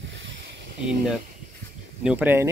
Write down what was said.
In neoprene.